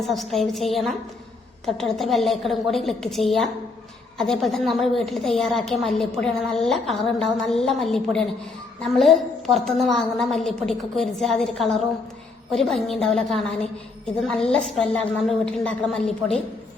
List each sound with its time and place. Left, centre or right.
0.0 s a woman's voice: centre